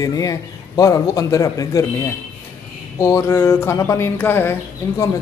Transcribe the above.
देने हैं। बहरहाल वो अंदर है, अपने घर में है और खाना पानी इनका है, इनको हमने।